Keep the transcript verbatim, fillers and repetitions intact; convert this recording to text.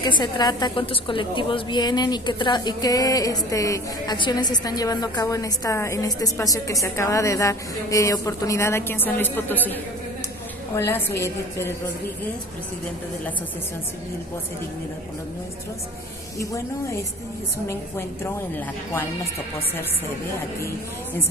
Qué se trata? ¿Cuántos colectivos vienen y qué tra y qué este, acciones se están llevando a cabo en esta en este espacio que se acaba de dar eh, oportunidad aquí en San Luis Potosí? Hola, soy Edith Pérez Rodríguez, presidenta de la Asociación Civil Voz y Dignidad por los Nuestros. Y bueno, este es un encuentro en la cual nos tocó ser sede aquí en San